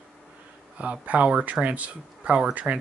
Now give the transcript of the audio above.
power transfer.